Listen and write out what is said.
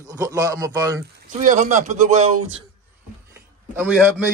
I've got light on my phone. So we have a map of the world. And we have me.